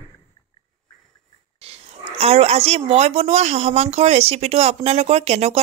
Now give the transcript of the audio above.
আৰু আজি মই বনোৱা হাঁহৰ মাংসৰ ৰেচিপিটো আপোনালোকৰ কেনেকুৱা?